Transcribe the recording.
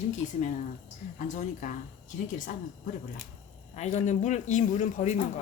기름기 있으면 안 좋으니까 기름기를 삶아 버려보려고. 아, 이거는 물, 이 물은 버리는 거예요.